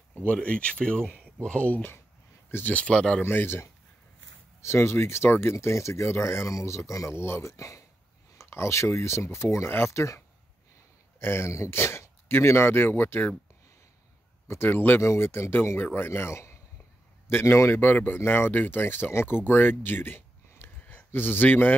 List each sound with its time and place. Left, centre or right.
0.1 s speech: left
3.2 s speech: left
7.2 s speech: left
8.4 s speech: left
11.1 s speech: left
14.7 s speech: left
15.0 s speech: left